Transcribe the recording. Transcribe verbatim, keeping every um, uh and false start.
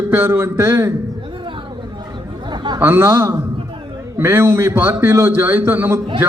చెప్పారు అంటే, అన్నా, మేము మీ పార్టీలో జాయితనము.